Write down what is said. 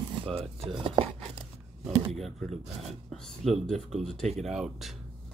But I already got rid of that. It's a little difficult to take it out.